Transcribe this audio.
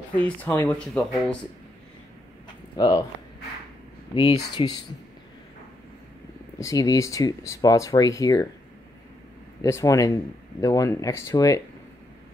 Please tell me which of the holes. Oh, these two. See these two spots right here. This one and the one next to it.